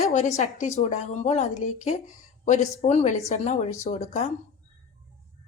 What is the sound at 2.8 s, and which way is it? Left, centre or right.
Speech, left.